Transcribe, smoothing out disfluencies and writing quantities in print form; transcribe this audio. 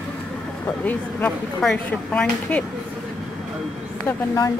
Got these lovely crocheted blankets, 7.99.